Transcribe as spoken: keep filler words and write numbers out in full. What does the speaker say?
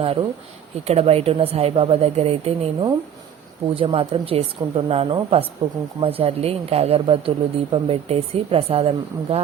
ఇక్కడ బయట ఉన్న సాయిబాబా దగ్గర అయితే నేను పూజ మాత్రం చేసుకుంటున్నాను. పసుపు కుంకుమ చల్లి, ఇంకా అగరబత్తులు దీపం పెట్టేసి ప్రసాదంగా.